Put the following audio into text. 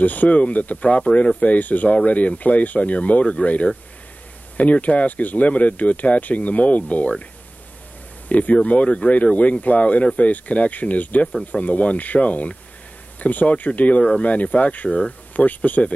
Assume that the proper interface is already in place on your motor grader and your task is limited to attaching the moldboard. If your motor grader wing plow interface connection is different from the one shown, consult your dealer or manufacturer for specific.